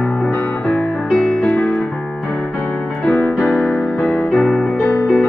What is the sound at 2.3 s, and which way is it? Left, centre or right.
Music, centre.